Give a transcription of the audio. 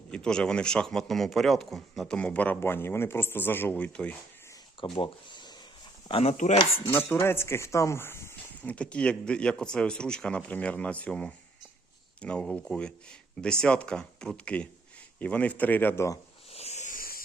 І теж вони в шахматному порядку на тому барабані. І вони просто зажовують той кабак. А на турецьких там, ну, такі, як оце ось ручка, наприклад, на цьому, на уголкові. Десятка прутки. І вони в три ряда.